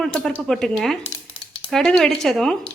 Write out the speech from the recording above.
உளுத்தப்பருப்பு போட்டுங்க. கடுகு வெடித்ததும்.